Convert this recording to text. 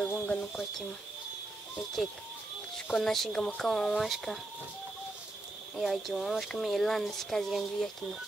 Gunga nukwakima. Ikek. Shikona shinga makawa washka. Ya washka mi ilana sikazi ganju yakino.